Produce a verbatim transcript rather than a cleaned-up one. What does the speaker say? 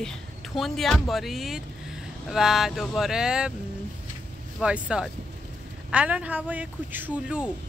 تندی هم بارید و دوباره وایساد. الان هوای کوچولو.